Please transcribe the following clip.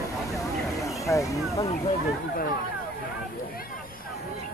哎，那你这个是在？